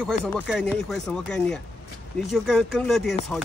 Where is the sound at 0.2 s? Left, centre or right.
Centre.